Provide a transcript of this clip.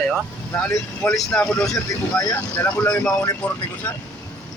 Umalis na ako doon, sir. Di ko kaya. Dala ko lang yung mga uniforme ko, sir.